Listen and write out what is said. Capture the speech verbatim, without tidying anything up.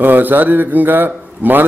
శారీరకంగా మానసిక.